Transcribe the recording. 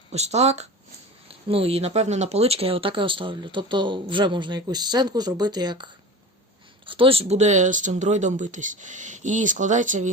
Ось так. Ну і, напевно, на полички я отак і оставлю. Тобто вже можна якусь сценку зробити, як хтось буде з цим дроїдом битись. І складається він.